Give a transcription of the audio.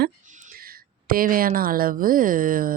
தேவையான அளவு.